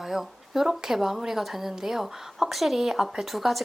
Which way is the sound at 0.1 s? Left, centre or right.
Centre.